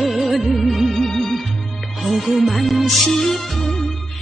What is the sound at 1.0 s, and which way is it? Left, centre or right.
Music, centre.